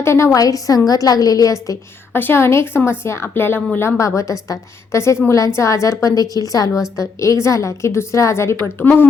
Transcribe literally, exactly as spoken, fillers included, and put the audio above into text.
त्यांना वाईट संगत लागलेली असते. अशा अनेक समस्या आपल्याला मुलांबाबत असतात. तसेच मुलांचं आजारपण देखील चालू असतं. एक झाला की दुसरा आजारी पडतो. मग.